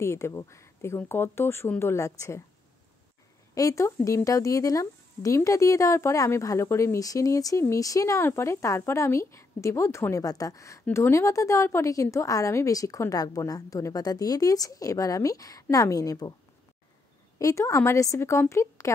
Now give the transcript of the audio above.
দিয়ে দেব। দেখুন কত সুন্দর লাগছে। এই তো ডিমটাও দিয়ে দিলাম। ডিমটা দিয়ে দেওয়ার পরে আমি ভালো করে মিশিয়ে নিয়েছি। মিশিয়ে নেওয়ার পরে তারপর আমি দিব ধনেপাতা। ধনেপাতা দেওয়ার পরে কিন্তু আর আমি বেশিক্ষণ রাখবো না। ধনেপাতা দিয়ে দিয়েছি, এবার আমি নামিয়ে নেব। এই তো আমার রেসিপি কমপ্লিট।